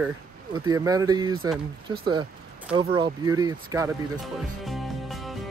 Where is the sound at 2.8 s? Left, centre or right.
Centre.